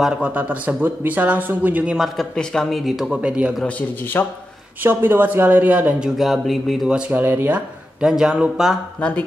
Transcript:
Kota tersebut bisa langsung kunjungi marketplace kami di Tokopedia Grosir G-Shock, Shopee The Watch Galleria, dan juga Blibli The Watch Galleria. Dan jangan lupa nanti.